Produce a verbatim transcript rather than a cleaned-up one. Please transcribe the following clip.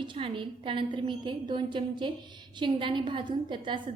छान येईल. त्यानंतर मी इथे दोन चमचे शेंगदाणे भाजून त्याचा असं.